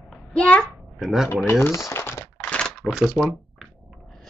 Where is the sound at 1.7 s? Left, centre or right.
Left.